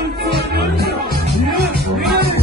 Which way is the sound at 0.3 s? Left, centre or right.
Right.